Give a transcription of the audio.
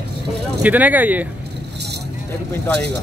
कितने का ये? 1.45 का।